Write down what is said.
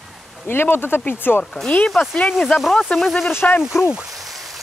Или вот эта пятерка. И последний заброс, и мы завершаем круг.